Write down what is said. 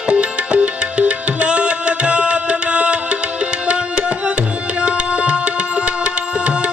લાત જાતના બંધન છૂટ્યા.